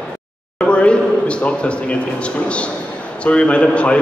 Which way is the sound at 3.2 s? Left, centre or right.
Centre.